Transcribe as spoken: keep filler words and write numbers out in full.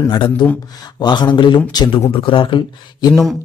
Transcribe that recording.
நடந்தும் வாகனங்களிலும் சென்று கொண்டிருக்கிறார்கள். இன்னும்.